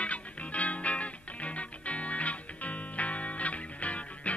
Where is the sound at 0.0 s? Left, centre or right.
Left.